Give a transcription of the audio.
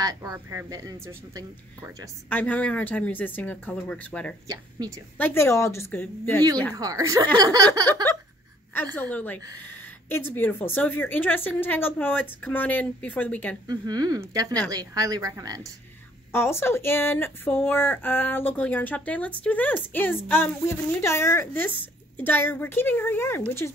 Or a pair of mittens or something gorgeous. I'm having a hard time resisting a colorwork sweater. Yeah, me too. Like they all just go really hard. Absolutely. It's beautiful. So if you're interested in Tangled Poets, come on in before the weekend. Mm-hmm. Definitely. Yeah. Highly recommend. Also in for local yarn shop day, let's do this. Is we have a new dyer. This dyer, we're keeping her yarn, which is